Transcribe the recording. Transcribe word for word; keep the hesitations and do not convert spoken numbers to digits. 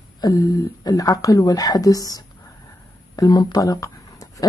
العقل والحدس المنطلق.